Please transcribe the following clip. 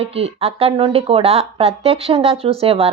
అక్కడి నుండి కూడా ప్రత్యక్షంగా చూసే.